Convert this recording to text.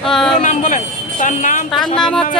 পুরো নাম বলেন। তার নাম? তার নাম হচ্ছে।